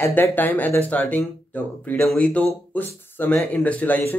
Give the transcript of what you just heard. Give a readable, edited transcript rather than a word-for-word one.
At that time, at the starting जब freedom हुई तो उस समय इंडस्ट्रियलाइजेशन।